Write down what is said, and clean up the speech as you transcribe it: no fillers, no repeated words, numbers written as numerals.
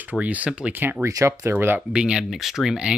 Where you simply can't reach up there without being at an extreme angle.